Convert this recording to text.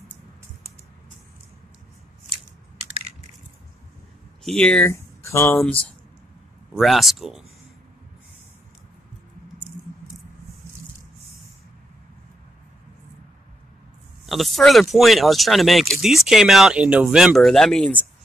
Here comes Razcal. Now, the further point I was trying to make, if these came out in November, that means